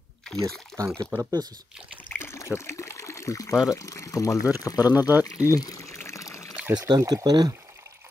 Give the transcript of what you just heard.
Y estanque para peces. O sea, como alberca para nadar y estanque para